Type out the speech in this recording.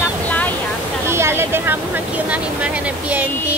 La playa. Y ya les dejamos aquí unas imágenes bien.